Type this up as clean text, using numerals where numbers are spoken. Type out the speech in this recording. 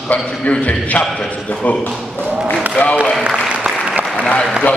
Contribute a chapter to the book. And I've done.